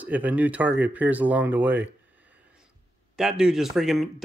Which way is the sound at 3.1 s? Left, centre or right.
Centre.